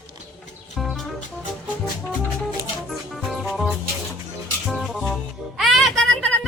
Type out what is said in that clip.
দাঁড়ান দাঁড়ান।